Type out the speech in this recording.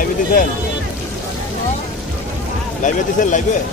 লাইভে দিছেন? লাইভে দিছেন? লাইভে?